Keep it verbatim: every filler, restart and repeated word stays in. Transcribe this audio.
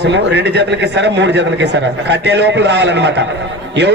రెండు జతలకి ఇస్తారా, మూడు జతలకి ఇస్తారా? కట్టే లోపల రావాలన్నమాట. ఎవరు?